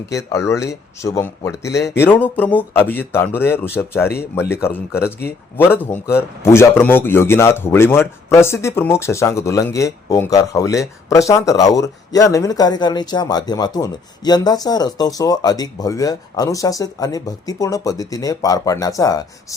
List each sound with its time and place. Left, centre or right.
0.3 s a man's voice: centre
1.6 s speech: left
2.0 s a man's voice: centre